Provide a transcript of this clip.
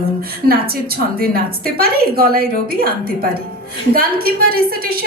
নাচের ছন্দে নাচতে পারি, গলায় রবি আনতে পারি, গান কিংবা রিসাইটেশন।